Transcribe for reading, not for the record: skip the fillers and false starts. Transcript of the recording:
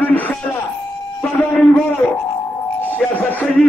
رسالة. بازار البو. يا سيدي.